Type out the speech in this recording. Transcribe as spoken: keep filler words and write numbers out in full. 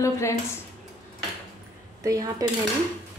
Hello friends, तो यहाँ पे मैंने।